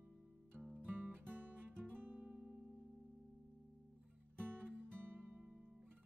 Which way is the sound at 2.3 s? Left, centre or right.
Right.